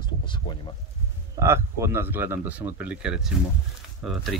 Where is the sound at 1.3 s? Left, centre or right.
Centre.